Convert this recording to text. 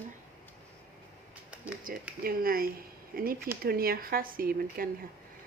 มันจะยังไง อันนี้พีทูเนียค่าสีเหมือนกันค่ะ